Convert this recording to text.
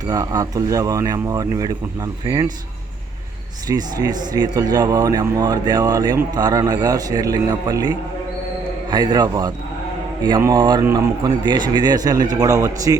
ఆ తులజాభవాని అమ్మవారిని వేడుకుంటున్నాను ఫ్రెండ్స్. శ్రీ శ్రీ శ్రీ తులజాభవాని అమ్మవారి దేవాలయం, తారానగర్, శేర్లింగంపల్లి, హైదరాబాద్. ఈ అమ్మవారిని నమ్ముకొని దేశ విదేశాల నుంచి కూడా వచ్చి.